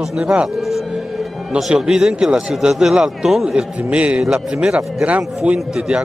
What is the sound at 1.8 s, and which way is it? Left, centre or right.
A man's voice, centre.